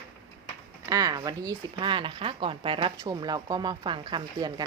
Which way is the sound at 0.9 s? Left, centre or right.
Centre.